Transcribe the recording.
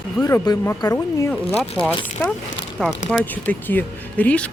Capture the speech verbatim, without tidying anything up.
Вироби макароні Ла Паста. Так, бачу такі.